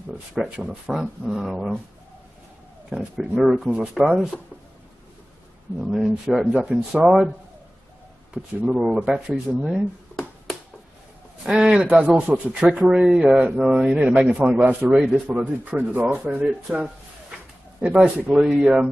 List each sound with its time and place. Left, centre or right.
0.4 s speech: centre
2.9 s speech: centre
5.8 s speech: centre
8.5 s speech: centre
9.7 s a sound: centre
11.4 s speech: centre
15.0 s speech: centre
15.2 s speech: right
18.0 s speech: centre